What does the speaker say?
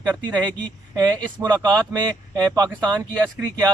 करती रहेगी। इस मुलाकात में पाकिस्तान की अस्करी।